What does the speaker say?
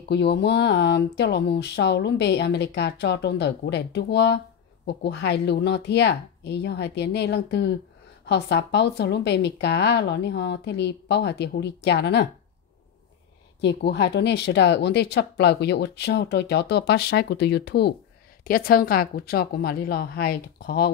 Kuv yuav muab coj los mus sau lub npe Amelikas tso rau ntawm kuv daim duab uas kuv hais lus no thiab. Es yog hais tias nej leej twg ho xav paub txog lub npe Amelikas los nej ho thiaj li paub hais tias hu li cas no na. Ces kuv hais rau nej sawv daws ua ntej tshaj plaws kuv yuav ua tsaug rau cov tuaj pab saib kuv tus YouTube thiab txhawb nqa kuv tso kuv mam li los hais qhov.